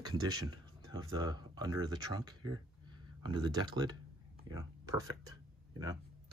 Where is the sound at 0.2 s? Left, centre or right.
Centre.